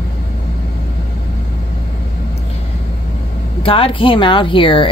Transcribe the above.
God came out here.